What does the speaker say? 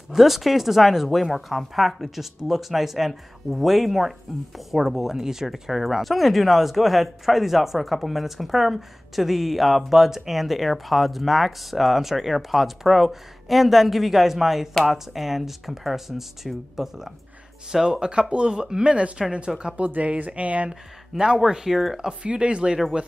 This case design is way more compact. It just looks nice and way more portable and easier to carry around. So what I'm going to do now is go ahead, try these out for a couple minutes, compare them to the Buds and the AirPods Max, I'm sorry, AirPods Pro, and then give you guys my thoughts and just comparisons to both of them. So a couple of minutes turned into a couple of days, and now we're here a few days later with